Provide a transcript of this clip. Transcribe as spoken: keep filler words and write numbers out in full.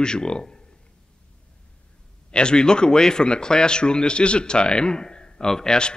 Usual. As we look away from the classroom, this is a time of aspiration.